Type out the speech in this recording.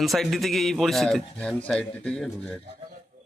Side দিতে গিয়ে এই পরিস্থিতি। হ্যাঁ, ভ্যান সাইড দিতে গিয়ে ঢুকে গেছে।